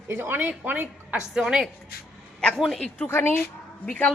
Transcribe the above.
এই যে অনেক অনেক আসছে, অনেক। এখন একটুখানি বিকাল।